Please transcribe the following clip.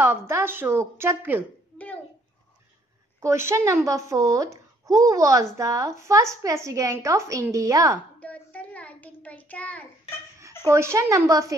Of the Ashok Chakra? Blue. Question number 4. Who was the first president of India? Dr. Rajendra Prasad. Question number